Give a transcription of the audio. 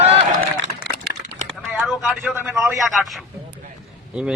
તમે એરો કાઢશો, તમે નોળિયા કાઢશો.